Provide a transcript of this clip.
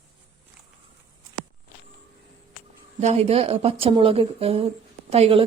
ഇത് പച്ചമുളക് തൈകൾ.